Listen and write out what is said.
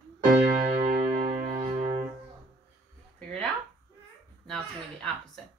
Figure it out? Now it's going to be the opposite.